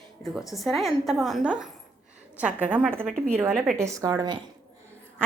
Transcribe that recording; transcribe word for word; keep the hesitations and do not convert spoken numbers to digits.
ఇదిగో చూసారా ఎంత బాగుందో, చక్కగా మడతపెట్టి బీరువాలో పెట్టేసుకోవడమే.